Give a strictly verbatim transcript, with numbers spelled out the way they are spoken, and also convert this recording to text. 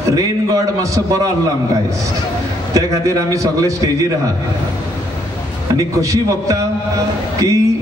Rain God मातसो बरो आहलो आमकां आयज, ते खातीर आमी सगळे स्टेजीर आहा आनी खोशी भोगता की.